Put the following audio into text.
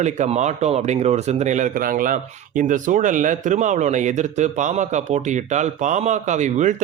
மாட்டோம் அப்படிங்கிற ஒரு சிந்தனையில இருக்கிறாங்களாம். இந்த சூழல்ல திருமாவளவனை எதிர்த்து பாமக போட்டியிட்டால் பாமகவை வீழ்த்த